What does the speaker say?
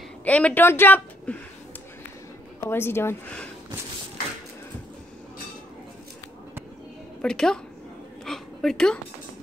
Damon, don't jump! Oh, what is he doing? Where'd it go? Where'd it go?